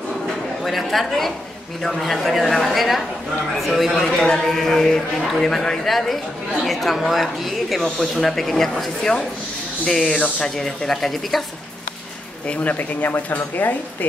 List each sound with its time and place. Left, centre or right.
0.7 s a woman's voice: centre
12.4 s speech: left